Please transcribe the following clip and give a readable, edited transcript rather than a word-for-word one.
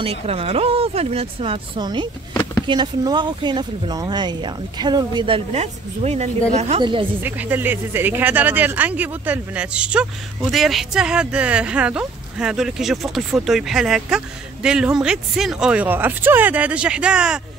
سونيك راه معروفة البنات، اسمها سونيك، كاينه في ال noir وكاينه في ال blanc. ها هي الكحل والبيضة البنات، زوينة اللي بغاها. اللي عزيز عليك، وحده اللي عزيز عليك. هذا راه داير ال Angebot البنات، شفتوا؟ وداير حتى هادو اللي كيجيو فوق ال fauteuil بحال هكا، داير لهم غير 90 اورو. عرفتوا هذا جا حدا.